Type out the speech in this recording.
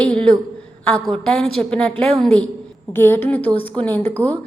ఇల్లు. ఆ కొట్టాయన చెప్పినట్లే ఉంది. గేటును తోసుకునేందుకు.